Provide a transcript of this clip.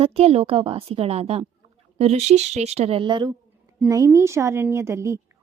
ಸತ್ಯಲೋಕವಾಸಿಗಳಾದ ಋಷಿಶ್ರೇಷ್ಠರೆಲ್ಲರೂ ನೈಮಿಷಾರಣ್ಯದಲ್ಲಿ.